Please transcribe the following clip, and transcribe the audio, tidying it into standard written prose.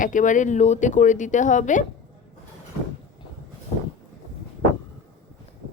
একেবারে লোতে করে দিতে হবে।